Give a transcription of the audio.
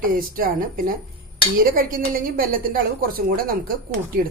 ടേസ്റ്റാണ്. പിന്നെ തീരെ കഴിക്കുന്നില്ലെങ്കിൽ വെല്ലത്തിന്റെ അളവ് കുറച്ചും കൂടെ നമുക്ക് കൂട്ടിയെടുക്കാം.